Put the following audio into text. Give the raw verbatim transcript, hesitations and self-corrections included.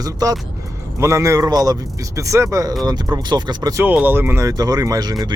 Результат. Вона не рвала з-під себе, антипробуксовка спрацьовувала, але ми навіть до гори майже не доїхали.